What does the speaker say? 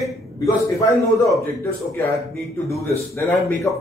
Because if I know the objectives, okay, I need to do this, then I make a